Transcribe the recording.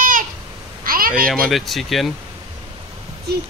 এই আমাদের চিকেন।